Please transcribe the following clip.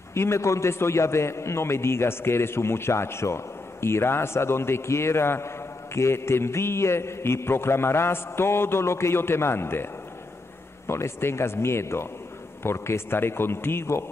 Y me contestó Yahvé: no me digas que eres un muchacho. Irás a donde quiera que te envíe y proclamarás todo lo que yo te mande. No les tengas miedo, porque estaré contigo.